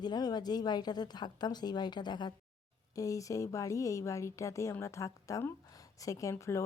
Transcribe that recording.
দিলাম। এবার যেই বাড়িটাতে থাকতাম সেই বাড়িটা দেখা। এই সেই বাড়ি, এই বাড়িটাতেই আমরা থাকতাম, সেকেন্ড ফ্লোর।